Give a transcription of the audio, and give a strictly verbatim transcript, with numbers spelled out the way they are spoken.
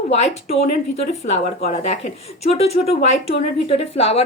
White টোনের ভিতরে flower করা। দেখেন, ছোট ছোট হোয়াইট টোনের ভিতরে ফ্লাওয়ার।